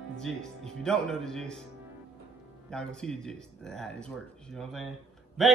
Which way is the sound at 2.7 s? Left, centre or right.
Centre.